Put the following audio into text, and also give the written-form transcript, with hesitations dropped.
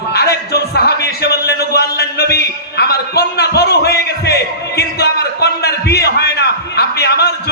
আরেকজন সাহাবী এসে বললেন, ওগো আল্লাহর নবী, আমার কন্যা বড় হয়ে গেছে, কিন্তু আমার কন্যার বিয়ে হয় না, আপনি আমার